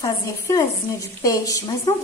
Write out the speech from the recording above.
Fazer filezinho de peixe, mas não.